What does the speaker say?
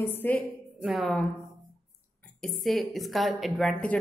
इससे इसका एडवांटेज।